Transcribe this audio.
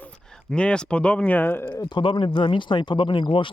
Nie jest podobnie dynamiczna i podobnie głośna.